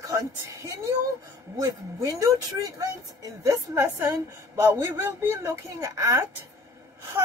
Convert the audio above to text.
Continue with window treatments in this lesson, but we will be looking at